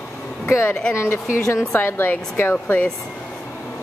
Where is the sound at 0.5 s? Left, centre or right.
Left.